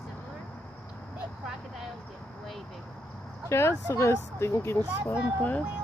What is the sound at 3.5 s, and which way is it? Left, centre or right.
Speech, left.